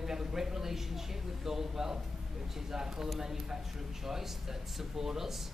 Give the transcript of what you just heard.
We have a great relationship with Goldwell, which is our colour manufacturer of choice that support us.